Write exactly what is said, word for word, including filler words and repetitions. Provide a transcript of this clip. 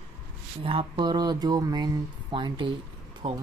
यहाँ पर जो मेन पॉइंट है।